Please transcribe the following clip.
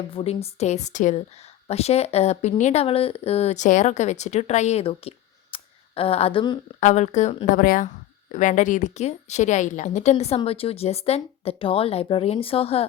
Wouldn't stay still. പക്ഷേ പിന്നീട് അവൾ ചെയറൊക്കെ വെച്ചിട്ട് ട്രൈ ചെയ്ത് നോക്കി. അതും അവൾക്ക് എന്താ പറയുക, വേണ്ട രീതിക്ക് ശരിയായില്ല. എന്നിട്ട് എന്ത് സംഭവിച്ചു? Just then the tall librarian saw her.